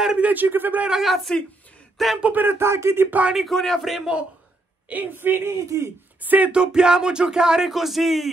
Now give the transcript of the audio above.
Derby del 5 febbraio, ragazzi. Tempo per attacchi di panico ne avremo infiniti se dobbiamo giocare così.